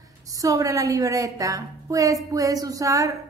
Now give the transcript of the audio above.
Sobre la libreta, pues puedes usar